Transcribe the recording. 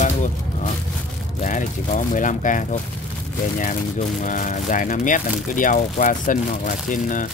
Luôn. Đó. Giá thì chỉ có 15k thôi. Về nhà mình dùng dài 5 mét là mình cứ đeo qua sân hoặc là trên.